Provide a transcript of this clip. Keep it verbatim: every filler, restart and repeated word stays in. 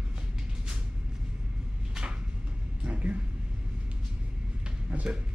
Thank you. That's it.